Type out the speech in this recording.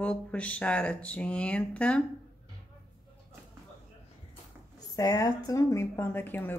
Vou puxar a tinta, certo? Limpando aqui o meu